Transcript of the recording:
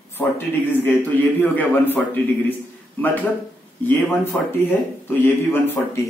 40 degrees गए तो ये भी हो गया 140 डिग्रीज। मतलब ये 140 है तो ये भी 140।